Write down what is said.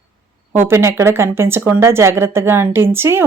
Open ఎక్కడ కనిపించకుండా జాగ్రత్తగా అంటించి.